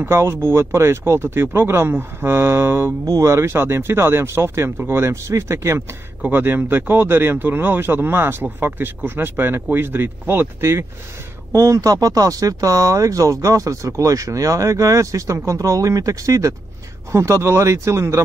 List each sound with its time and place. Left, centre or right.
0.0 s speech: right